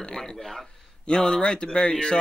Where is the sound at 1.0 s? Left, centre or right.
Left.